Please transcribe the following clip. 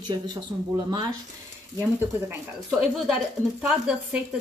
Às vezes faço um bolo a mais e é muita coisa cá em casa. Só eu vou dar metade da receita.